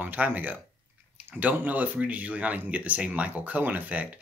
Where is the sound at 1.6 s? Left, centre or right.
Right.